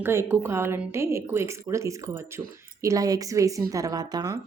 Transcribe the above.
ఇంకా ఎక్కువ కావాలంటే ఎక్కువ ఎగ్స్ కూడా తీసుకోవచ్చు. ఇలా ఎగ్స్ వేసిన తర్వాత.